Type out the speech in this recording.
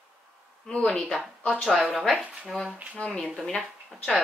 Muy bonita, 8 euros, ¿veis? No, no os miento, mirad, 8 euros.